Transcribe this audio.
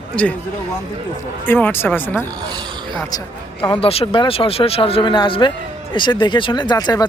জি। 01324। Imo WhatsApp আছে না? আচ্ছা, তখন দর্শক ভাইরা সরাসরি সরজমিনে আসবে, এসে দেখে শুনে যাচাই।